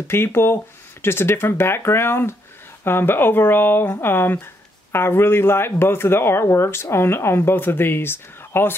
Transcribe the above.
People, just a different background. But overall, I really like both of the artworks on both of these. Also,